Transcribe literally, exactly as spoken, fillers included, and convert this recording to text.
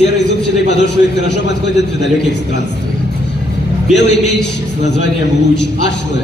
Серой зубчатой подошвой хорошо подходит для далеких странствий. Белый меч с названием «Луч Ашлы».